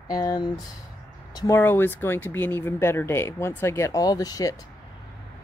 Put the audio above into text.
And tomorrow is going to be an even better day once I get all the shit.